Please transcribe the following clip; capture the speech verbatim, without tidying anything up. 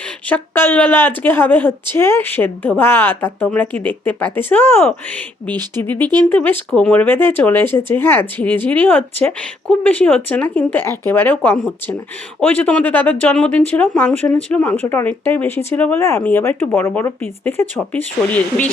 সকালবেলা আজকে হবে হচ্ছে সেদ্ধ ভাত। আর তোমরা কি দেখতে পাতেছো, বৃষ্টি দিদি কিন্তু বেশ কোমর বেঁধে চলে এসেছে। হ্যাঁ, ঝিরিঝিরি হচ্ছে, খুব বেশি হচ্ছে না, কিন্তু একেবারেও কম হচ্ছে না। ওই যে তোমাদের দাদার জন্মদিন ছিল, মাংস এনেছিল, মাংসটা অনেকটাই বেশি ছিল বলে আমি আবার একটু বড় বড় পিস দেখে ছ পিস সরিয়ে রেখেছি।